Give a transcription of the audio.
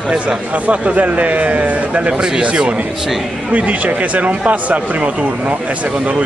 Esatto, ha fatto delle previsioni. Sì. Lui dice che se non passa al primo turno, e secondo lui